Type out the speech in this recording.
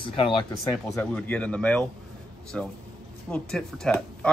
This is kind of like the samples that we would get in the mail. So a little tit for tat.